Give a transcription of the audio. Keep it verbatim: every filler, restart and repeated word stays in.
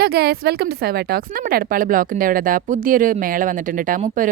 Guys, welcome to Saiva Talks. നമ്മുടെ എടപ്പാൾ ബ്ലോക്കിന്റെ അവിടെ ദാ പുതിയൊരു മേള വന്നിട്ടുണ്ട് കേട്ടോ. മുപ്പത്.